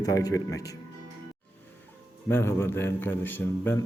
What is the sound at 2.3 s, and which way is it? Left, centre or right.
A man's voice, centre.